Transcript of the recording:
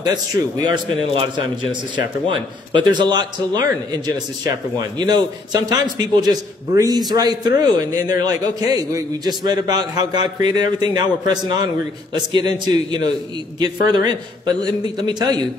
That's true. We are spending a lot of time in Genesis chapter 1. But there's a lot to learn in Genesis chapter 1. You know, sometimes people just breeze right through and they're like, okay, we just read about how God created everything. Now we're pressing on. Let's get into, you know, get further in. But let me tell you,